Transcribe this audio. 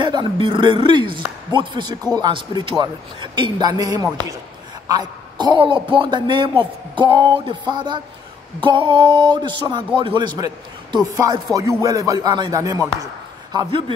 And be released, both physical and spiritual, in the name of Jesus. I call upon the name of God the Father, God the Son, and God the Holy Spirit to fight for you wherever you are in the name of Jesus. Have you been